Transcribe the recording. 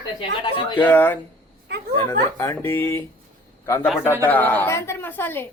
Chicken, त्यानंतर अंडी, कांदा, बटाटा. त्यानंतर मसाले.